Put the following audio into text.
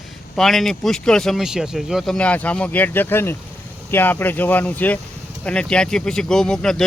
પાણીની પુષ્કળ સમસ્યા છે. જો તમને આ સામો ગેટ દેખાય ને, ત્યાં આપણે જવાનું છે અને ત્યાંથી પછી ગૌમુખના.